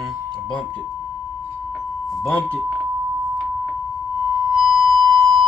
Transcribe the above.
I bumped it. I bumped it.